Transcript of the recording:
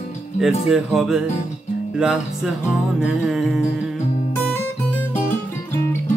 التهاب لحظه هامه.